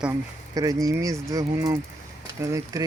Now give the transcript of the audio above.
Там передній міст з двигуном електричним.